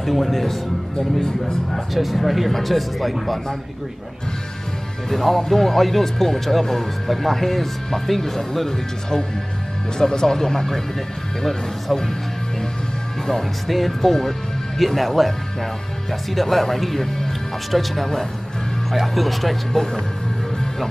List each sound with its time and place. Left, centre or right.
0.0 s speech: centre
2.0 s speech: centre
5.1 s speech: centre
13.3 s speech: centre
19.7 s speech: centre